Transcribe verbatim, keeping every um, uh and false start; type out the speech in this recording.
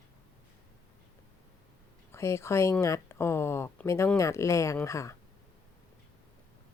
ค่อยๆงัดออก ไม่ต้องงัดแรงค่ะ